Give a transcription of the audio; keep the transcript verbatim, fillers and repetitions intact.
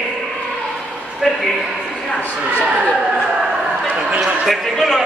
Perché? Perché quello